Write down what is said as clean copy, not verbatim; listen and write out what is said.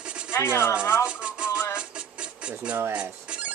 Hang on, I'll Google it. There's no S.